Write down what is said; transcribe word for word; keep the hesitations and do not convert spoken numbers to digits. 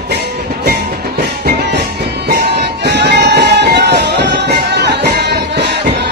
(no speech)